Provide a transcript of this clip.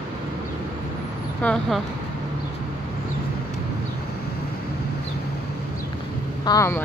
Ահա։ Համը։